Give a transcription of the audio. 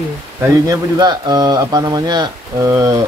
Kayunya pun juga apa namanya?